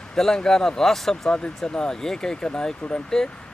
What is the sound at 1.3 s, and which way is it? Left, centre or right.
Speech, centre.